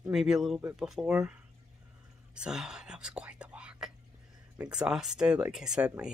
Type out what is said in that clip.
Maybe a little bit before. So that was quite the walk. I'm exhausted. Like I said, my